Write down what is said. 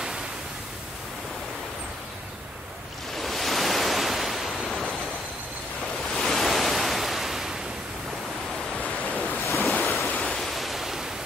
(no speech)